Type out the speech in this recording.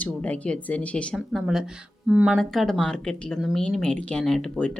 ചൂടാക്കി വെച്ചതിന് ശേഷം നമ്മൾ മണക്കാട് മാർക്കറ്റിലൊന്ന് മീൻ മേടിക്കാനായിട്ട് പോയിട്ടുണ്ട്.